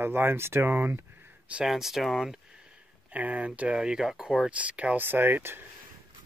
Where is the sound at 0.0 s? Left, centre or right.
Right.